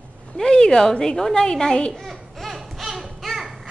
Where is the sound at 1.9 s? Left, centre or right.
Centre.